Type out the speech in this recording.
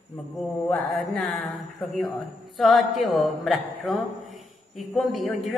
Ma̱guwa̱ꞌ náa̱ xuajñúꞌ tsótí o̱ mra̱xu̱ún. Ikhúún mbiꞌyuu.